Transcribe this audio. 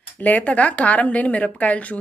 లేతగా కారం లేని మిరపకాయలు.